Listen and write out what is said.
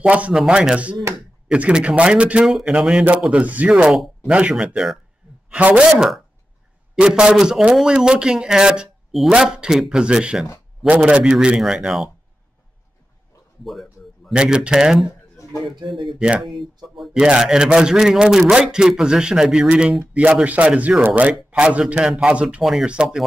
Plus and the minus, it's going to combine the two, and I'm going to end up with a zero measurement there. However, if I was only looking at left tape position, what would I be reading right now? Whatever. Negative 10? Negative 10, negative 20, something like that. Yeah, and if I was reading only right tape position, I'd be reading the other side of zero, right? Positive 10, positive 20, or something.